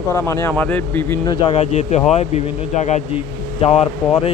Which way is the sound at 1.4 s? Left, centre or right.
Centre.